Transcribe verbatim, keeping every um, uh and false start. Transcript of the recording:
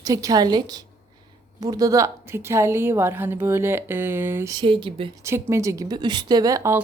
Tekerlek. Burada da tekerleği var. Hani böyle e, şey gibi, çekmece gibi üstte ve alt.